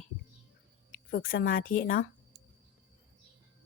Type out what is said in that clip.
ฝึกสมาธิเนาะ